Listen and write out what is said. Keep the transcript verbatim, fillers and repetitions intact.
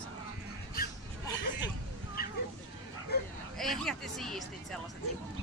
Ehjät ja siistit sellaiset niinku.